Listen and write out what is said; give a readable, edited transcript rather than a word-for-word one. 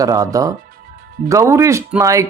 Gowrish Naik.